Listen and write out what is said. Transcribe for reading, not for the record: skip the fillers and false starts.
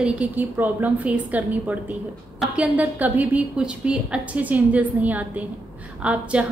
तरीके की problem face करनी पड़ती है। आपके अंदर कभी भी कुछ भी अच्छे चेंजेस नहीं आते हैं। आप जहाँ